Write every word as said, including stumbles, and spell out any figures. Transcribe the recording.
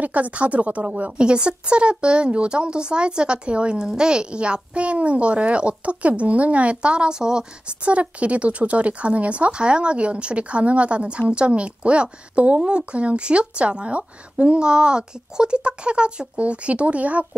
까지 다 들어가더라고요. 이게 스트랩은 요 정도 사이즈가 되어 있는데 이 앞에 있는 거를 어떻게 묶느냐에 따라서 스트랩 길이도 조절이 가능해서 다양하게 연출이 가능하다는 장점이 있고요. 너무 그냥 귀엽지 않아요? 뭔가 이렇게 코디 딱 해가지고 귀도리하고.